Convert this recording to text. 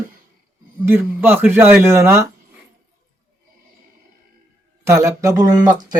Bir bakıcı aylığına talepte bulunmaktayım.